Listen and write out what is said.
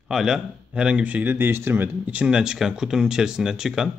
Hala herhangi bir şekilde değiştirmedim. İçinden çıkan, kutunun içerisinden çıkan.